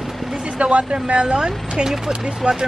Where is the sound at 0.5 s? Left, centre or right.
Right.